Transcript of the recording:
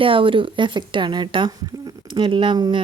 ആ ഒരു എഫക്റ്റാണ് കേട്ടോ. എല്ലാം.